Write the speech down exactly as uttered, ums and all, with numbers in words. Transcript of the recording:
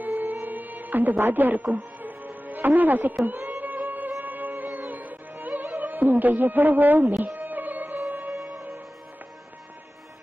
அந்த வாத்தியாருக்கும் அமாவாசைக்கும் நீங்க எவ்வளவோ மேல்.